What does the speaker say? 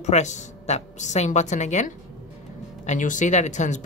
Press that same button again and you'll see that it turns